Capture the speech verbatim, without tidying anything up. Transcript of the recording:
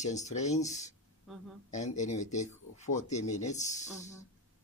Change trains, and anyway take forty minutes.